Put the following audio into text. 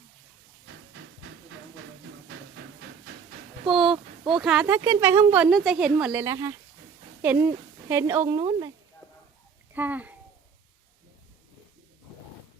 ปูคะถ้าขึ้นไปข้างบนนู่นจะเห็นหมดเลยนะคะ เห็นองค์นู้นเลย ค่ะ